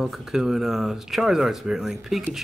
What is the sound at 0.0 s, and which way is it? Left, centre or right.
Speech, centre.